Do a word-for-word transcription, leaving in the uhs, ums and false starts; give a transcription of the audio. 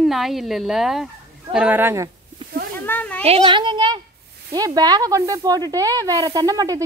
நாய் இல்லைல்ல, வேற வராங்க. ஏய் வாங்குங்க. ஏய் பேக்கை கொண்டு போய் போட்டுட்டு வேற தென்னை மட்டை.